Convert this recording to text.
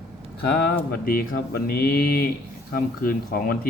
ครับสวัสดีครับวันนี้ค่ำคืนของวันที่